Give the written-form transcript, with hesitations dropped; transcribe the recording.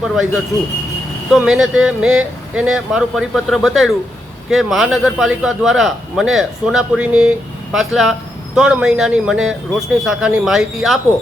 Supervisor છું. તો મેં એને મારું પરિપત્ર બતાવ્યું કે મહાનગરપાલિકા દ્વારા મને સોનાપુરીની પાછલા 3 મહિનાની મને રોશની શાખાની માહિતી આપો.